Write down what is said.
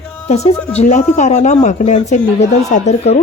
तसेच जिल्हाधिकाऱ्यांना मागण्यांचे निवेदन सादर करून.